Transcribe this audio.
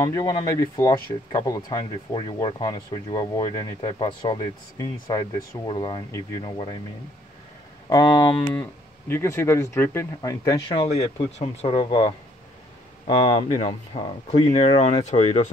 You want to maybe flush it a couple of times before you work on it, so you avoid any type of solids inside the sewer line, if you know what I mean. You can see that it's dripping. Intentionally, I put some sort of cleaner on it so it doesn't.